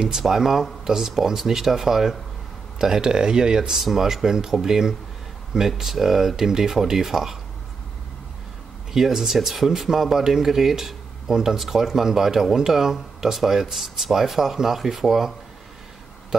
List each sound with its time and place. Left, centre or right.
0.2 s speech: centre
3.7 s speech: centre
8.9 s speech: centre